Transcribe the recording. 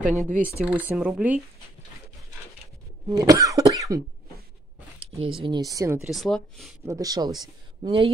Они 208 рублей. Я извиняюсь, сено трясла, надышалась. У меня